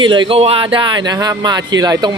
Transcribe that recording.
เลยก็ว่าได้นะฮะมาทีไรต้อง